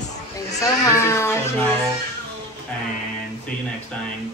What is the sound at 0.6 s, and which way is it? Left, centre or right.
Speech, centre.